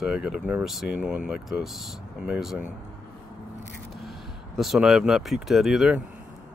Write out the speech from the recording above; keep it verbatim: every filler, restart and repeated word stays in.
Agate. I've never seen one like this. Amazing. This one I have not peeked at either.